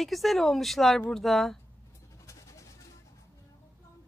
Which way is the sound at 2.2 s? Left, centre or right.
Left.